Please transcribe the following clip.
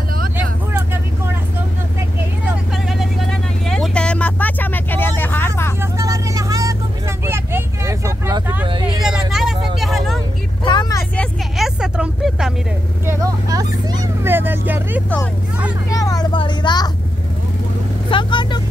Les juro que mi corazón no sé qué hizo, pero yo le digo a la Nayeli. Ustedes más pacha me querían dejar, va. Yo estaba relajada con mi sandía aquí. Eso plástico de ahí. Y de la nada sentí jalón y cama, si es que esa trompita, mire, quedó así, ve, del hierrito. ¡Ay, qué barbaridad! Son conductores.